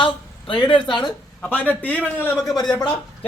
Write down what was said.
Traders ആണ്. അപ്പൊ അതിന്റെ ടീം എങ്ങനെ നമുക്ക് പരിചയപ്പെടാം.